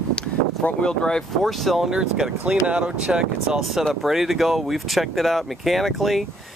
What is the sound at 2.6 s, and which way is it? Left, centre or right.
Speech, right.